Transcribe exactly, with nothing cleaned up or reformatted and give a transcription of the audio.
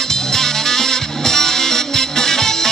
(no speech)